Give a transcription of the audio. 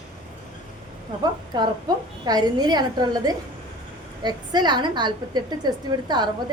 അപ്പോൾ കറുപ്പും കരിനീലയാണ് കേട്ടുള്ളത്. എക്സൽ ആണ്. 48 ചെസ്റ്റ് വിടുത്ത്, 60.